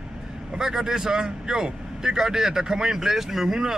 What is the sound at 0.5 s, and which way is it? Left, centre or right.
Speech, centre.